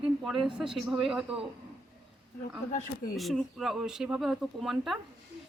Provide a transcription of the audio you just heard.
দিন পরে এসছে, সেইভাবে হয়তো সেভাবে হয়তো প্রমাণটা।